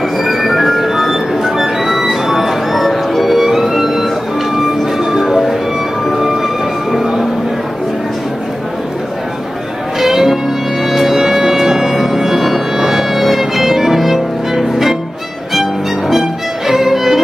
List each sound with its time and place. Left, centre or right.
0.2 s music: centre
3.4 s music: centre
9.9 s music: centre